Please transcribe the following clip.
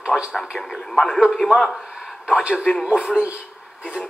Deutschland kennengelernt. Man hört immer, Deutsche sind mufflig, die sind